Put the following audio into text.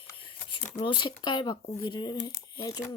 식으로 색깔 바꾸기를 해줍니다.